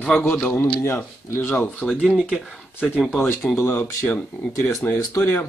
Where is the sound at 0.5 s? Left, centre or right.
Left.